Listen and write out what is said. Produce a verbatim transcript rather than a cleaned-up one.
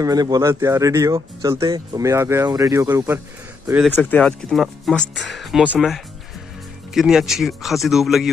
मैंने बोला तैयार रेडी हो चलते हैं, तो मैं आ गया हूँ रेडी होकर ऊपर। तो ये देख सकते हैं आज कितना मस्त मौसम है, कितनी अच्छी खासी धूप लगी।